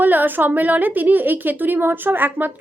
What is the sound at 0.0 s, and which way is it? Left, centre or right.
A woman's voice, right.